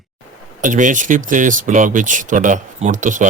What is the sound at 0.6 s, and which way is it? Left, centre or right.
Speech, right.